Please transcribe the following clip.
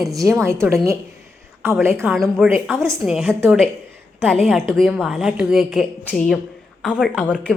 പരിചയമായി തുടങ്ങി. അവളെ കാണുമ്പോഴേ അവർ സ്നേഹത്തോടെ തലയാട്ടുകയും വാലാട്ടുകയൊക്കെ ചെയ്യും. അവൾ അവർക്ക്.